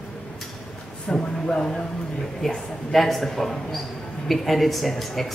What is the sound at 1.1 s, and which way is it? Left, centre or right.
Speech, left.